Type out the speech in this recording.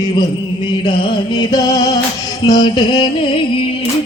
വന്നിടാനിതാ നടനയിൽ.